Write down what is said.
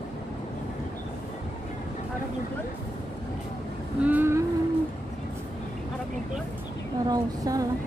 Arep mudun? Arep mudun? Ora usah lah.